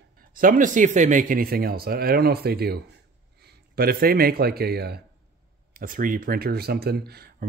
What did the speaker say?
So I'm going to see if they make anything else. I don't know if they do. But if they make like a 3D printer or something, or